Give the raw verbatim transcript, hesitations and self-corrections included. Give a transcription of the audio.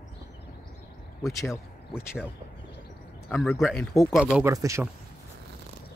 We chill, we chill. I'm regretting. Oh, gotta go, got a fish on.